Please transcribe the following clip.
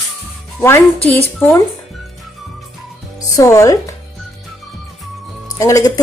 1 teaspoon salt. எங்களுக்கு.